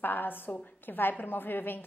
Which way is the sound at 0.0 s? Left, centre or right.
Left.